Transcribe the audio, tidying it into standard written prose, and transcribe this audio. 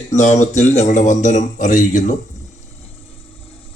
നാമത്തിൽ ഞങ്ങളുടെ വന്ദനം അറിയിക്കുന്നു.